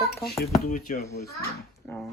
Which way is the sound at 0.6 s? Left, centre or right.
Left.